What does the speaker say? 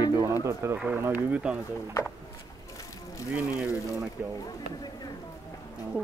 Video बना तो अच्छा रखो ना, व्यू भी तो आना चाहिए। वीडियो भी नहीं है वीडियो बना क्या होगा।